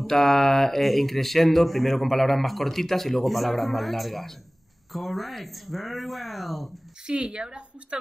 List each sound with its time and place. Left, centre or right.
0.0 s speech: centre
7.1 s a woman's voice: right